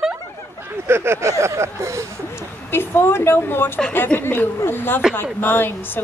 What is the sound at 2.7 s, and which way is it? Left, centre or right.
A woman's voice, left.